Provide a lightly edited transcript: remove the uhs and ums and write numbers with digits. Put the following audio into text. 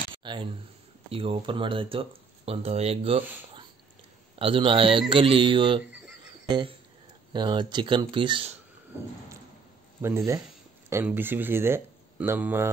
And ಈಗ open ಮಾಡೋದಾಯಿತು ಒಂದು egg. ಅದನ್ನು ಆ ಎಗ್ಗಲ್ಲಿ ಚಿಕನ್ ಪೀಸ್ ಬಂದಿದೆ. ಆ್ಯಂಡ್ ಬಿಸಿ ಬಿಸಿ ಇದೆ ನಮ್ಮ.